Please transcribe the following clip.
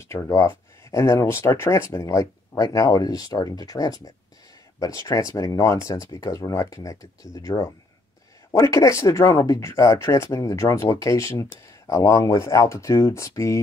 Turned off, and then it'll start transmitting. Like right now it is starting to transmit, but it's transmitting nonsense because we're not connected to the drone. When it connects to the drone, it'll be transmitting the drone's location along with altitude, speed.